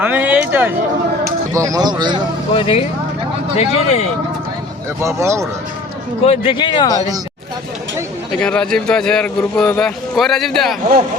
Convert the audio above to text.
আমি এই তো আছি। কই দেখি, দেখি রে। কই দেখি না। এখানে রাজীব দা আছে আর গুরুপদ দাদা। কই রাজীব দা?